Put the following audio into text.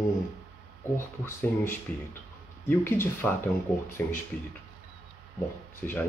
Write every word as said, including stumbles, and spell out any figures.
Um corpo sem um espírito. E o que de fato é um corpo sem um espírito? Bom, você já